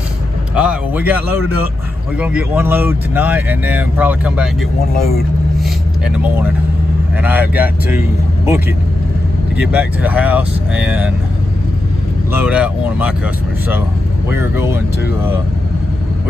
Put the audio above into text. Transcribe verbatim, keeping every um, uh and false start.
All right, well, we got loaded up. We're gonna get one load tonight and then probably come back and get one load in the morning. And I have got to book it to get back to the house and load out one of my customers. So we are going to, uh,